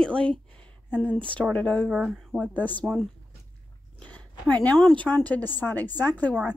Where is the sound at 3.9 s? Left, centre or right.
Centre.